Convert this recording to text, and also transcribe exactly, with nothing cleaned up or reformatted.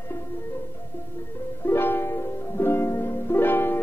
(no speech)